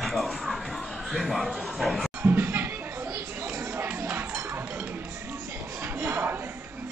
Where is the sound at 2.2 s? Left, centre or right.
Right.